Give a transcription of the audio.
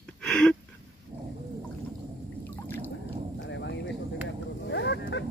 Tak rewangi wis OTW aku rono.